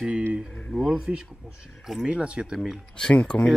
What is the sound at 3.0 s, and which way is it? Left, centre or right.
Speech, left.